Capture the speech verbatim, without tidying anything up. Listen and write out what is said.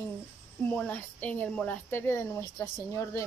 En, en el monasterio de Nuestra Señora de.